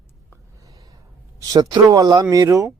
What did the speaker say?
శత్రువు వల్ల మీరు.